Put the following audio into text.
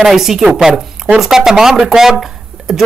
के ऊपर और उसका तमाम रिकॉर्ड जो।